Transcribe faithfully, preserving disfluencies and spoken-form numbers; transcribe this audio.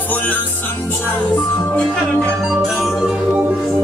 Full of sunshine.